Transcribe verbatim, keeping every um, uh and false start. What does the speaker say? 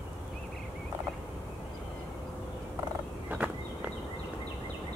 (no speech)